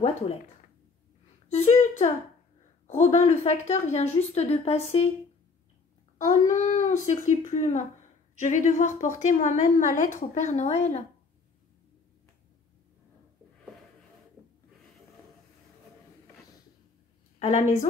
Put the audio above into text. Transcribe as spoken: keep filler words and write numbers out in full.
Boîte aux lettres. Zut! Robin le facteur vient juste de passer. Oh non, s'écrie Plume, je vais devoir porter moi-même ma lettre au Père Noël. À la maison,